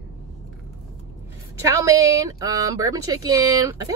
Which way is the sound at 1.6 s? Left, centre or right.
Centre.